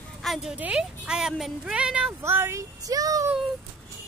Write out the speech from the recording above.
And today I am in Rainawari Chowk.